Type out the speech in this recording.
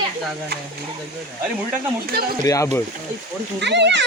जागा नाही, पुढे दगड आहे. अरे मुडी टाक ना, मुडी टाक. अरे हा बघ.